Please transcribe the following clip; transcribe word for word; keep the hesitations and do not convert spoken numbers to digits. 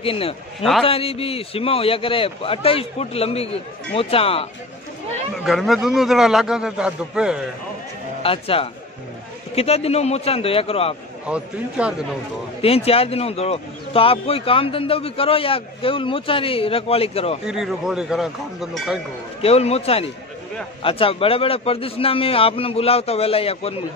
लेकिन मोचा री भी सीमा होया करे, अट्ठाईस फुट लंबी मोचा। घर में दोनों जना लागा तो धुपे। अच्छा, कितना दिनों मोचा धोया करो आप? और तीन चार दिनों तो। तीन चार दिनों धो। तो आप कोई काम धंधो भी करो या केवल मोचा री रखवाली करो? री रखवाली करा, काम धंधो कहीं को। केवल मोचा री। अच्छा, बड़े बड़े प्रदर्शना में आपने बुलावता वेला या कौन?